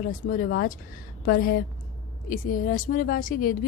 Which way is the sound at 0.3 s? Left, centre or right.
Left.